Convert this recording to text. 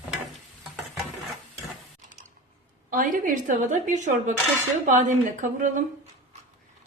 Ayrı bir tavada bir çorba kaşığı bademle kavuralım.